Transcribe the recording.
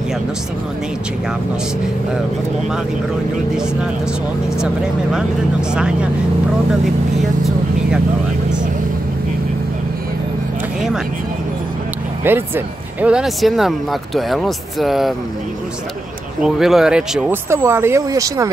Jednostavno neće javnost, vrlo mali broj ljudi zna da su oni za vreme vanrednog stanja prodali pijacu Miljakovac. Nema. Verice, evo danas jedna aktuelnost, bilo je reči o Ustavu, ali evo još jedna